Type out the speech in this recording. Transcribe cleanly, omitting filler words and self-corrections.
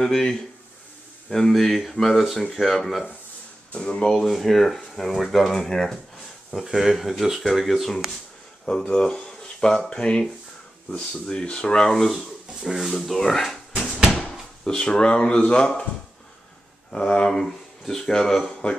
In the medicine cabinet and the molding here, and we're done in here. Okay, I just got to get some of the spot paint. The surround is near the door. The surround is up. Just gotta, like